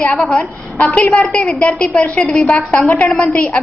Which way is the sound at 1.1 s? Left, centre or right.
Centre.